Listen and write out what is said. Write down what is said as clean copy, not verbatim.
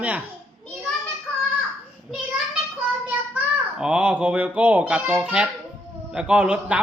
เนี่ย มีรถแมคโคร มีรถแมคโครเบลโก้ อ๋อโคเวลโก้กับโตแคท แล้วก็รถดัม